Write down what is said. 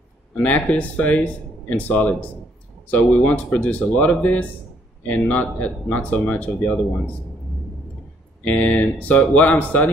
An aqueous phase and solids. So we want to produce a lot of this and not so much of the other ones. And so what I'm studying